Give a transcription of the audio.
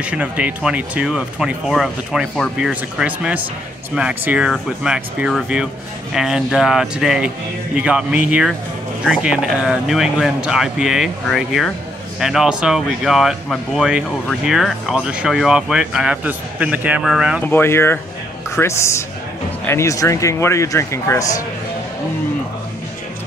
Of day 22 of 24 of the 24 beers of Christmas. It's Max here with Max Beer Review, and today you got me here drinking a New England IPA right here, and also we got my boy over here. I'll just show you off. Wait, I have to spin the camera around. My boy here, Chris, and he's drinking. What are you drinking, Chris?